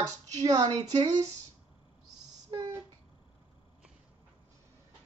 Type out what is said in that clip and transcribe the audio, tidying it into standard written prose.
Johnny Toews. Sick.